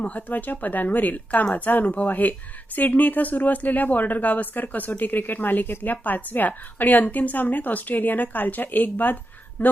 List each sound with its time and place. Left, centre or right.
0.0 s speech: left